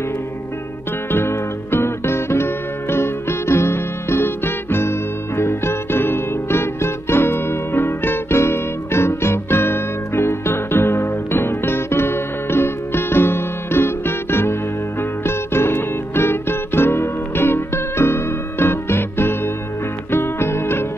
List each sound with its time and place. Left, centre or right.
1.1 s music: left